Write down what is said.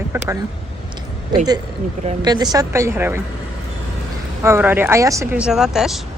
Прикольно. Ой, неправильно. 55 гривень в Аврорі. А я собі взяла теж.